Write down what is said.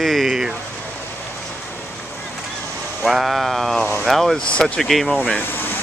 Wow, that was such a gay moment.